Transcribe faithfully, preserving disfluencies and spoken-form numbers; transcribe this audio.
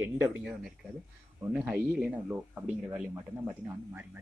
End அப்படிங்கிறது ஒன்று இருக்காது. ஒன்று ஹை இல்லைன்னா லோ அப்படிங்கிற வேல்யூ மட்டும்தான் பார்த்தீங்கன்னா வந்து மாறி மாறி.